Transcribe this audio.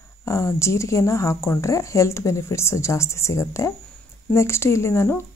ಜೀರಿಗೆನ ಹಾಕ್ಕೊಂಡ್ರೆ health benefits ಜಾಸ್ತಿ ಸಿಗುತ್ತೆ. ನೆಕ್ಸ್ಟ್ ಇಲ್ಲಿ ನಾನು